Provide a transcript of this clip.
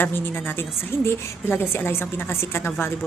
Aminin na natin sa hindi, talaga si Alyssa ang pinakasikat na volleyball.